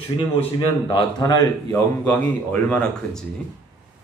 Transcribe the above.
주님 오시면 나타날 영광이 얼마나 큰지.